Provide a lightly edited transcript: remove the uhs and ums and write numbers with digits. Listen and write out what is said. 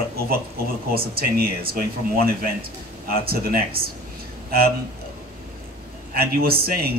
Over the course of 10 years, going from one event to the next. And you were saying